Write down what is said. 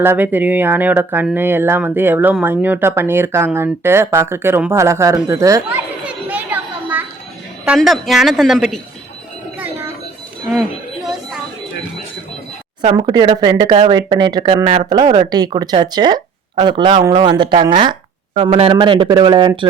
நல்லாவே தெரியும் யானையோட கண்ணு எல்லாம் வந்து எவ்வளோ மைன்யூட்டாக பண்ணியிருக்காங்கன்ட்டு. பார்க்குறக்கே ரொம்ப அழகாக இருந்தது. What is it made of, Amma? தந்தம், யானை தந்தம் பெட்டி. ம். சம்முக்குட்டியோட ஃப்ரெண்டுக்காக வெயிட் பண்ணிட்டு இருக்கிற நேரத்தில் ஒரு டீ குடிச்சாச்சு. அதுக்குள்ளே அவங்களும் வந்துட்டாங்க. ரொம்ப நேரமாக ரெண்டு பேரும் விளையாண்டுட்டு.